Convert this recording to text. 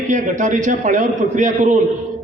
की या गटारीच्या पाण्यावर प्रक्रिया करून.